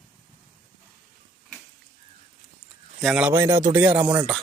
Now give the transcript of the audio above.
ഞങ്ങളപ്പോൾ അതിന്റെ അകത്തോട്ട് കയറാൻ പോണേട്ടാ.